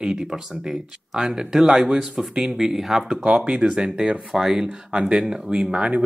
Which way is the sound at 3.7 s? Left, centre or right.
Right.